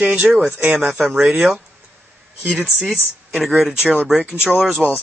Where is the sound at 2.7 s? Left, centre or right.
Centre.